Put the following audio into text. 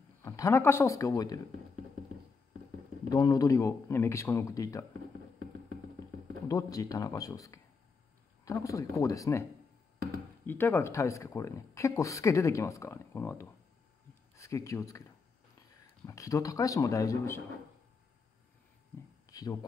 田中翔介覚えてる？ドン・ロドリゴ、ね、メキシコに送っていた。どっち？田中翔介。田中翔介こうですね。板垣退助これね。結構助出てきますからね、この後。助気をつける。まあ、木戸孝允も大丈夫でしょう。ね、木戸。